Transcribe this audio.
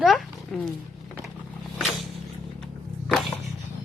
Da?